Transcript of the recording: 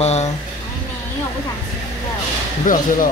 吗？还没，因为我不想吃肉。你不想吃肉？